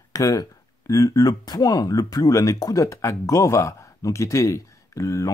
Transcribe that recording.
Que le point le plus haut, la Nekudat Agova, donc qui était